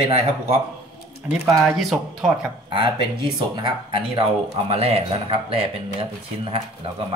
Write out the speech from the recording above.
เป็นอะไรครับครูก๊อฟ อันนี้ปลายี่สกทอดครับ เป็นยี่สกนะครับ อันนี้เราเอามาแล่แล้วนะครับ แล่เป็นเนื้อเป็นชิ้นนะฮะเราก็มา